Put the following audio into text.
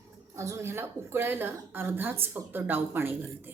अजून ह्याला उकळायला अर्धाच फक्त डाव पाणी घालते.